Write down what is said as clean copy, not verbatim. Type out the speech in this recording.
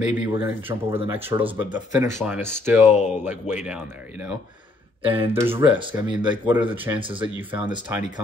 Maybe we're going to jump over the next hurdles, but the finish line is still like way down there, you know? And there's risk. I mean, like, what are the chances that you found this tiny